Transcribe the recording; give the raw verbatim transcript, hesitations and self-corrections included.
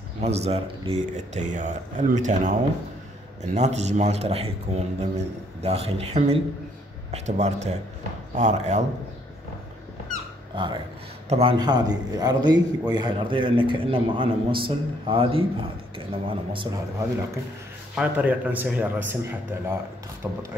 مصدر للتيار المتناوب، الناتج مالته راح يكون ضمن داخل حمل اعتبارته R L R L. طبعا هذه الأرضي ويا هاي الأرضية، لأن كأنما أنا موصل هذه بهذه، كأنما أنا موصل هذه بهذه، لكن هاي طريقة نسهل الرسم حتى لا تختبط.